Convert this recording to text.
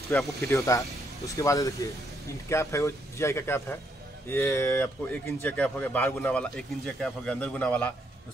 आपको फिट होता है। उसके बाद देखिए कैप है, वो GI का कैप है, ये आपको 1 इंच का कैप हो गया बाहर गुना वाला, 1 इंच का कैप हो गया अंदर गुना वाला।